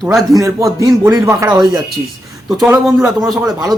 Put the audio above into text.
তোরা দিনের পর দিন বলির বাঁকড়া হয়ে যাচ্ছিস। তো চলো বন্ধুরা, তোমরা সকলে ভালো।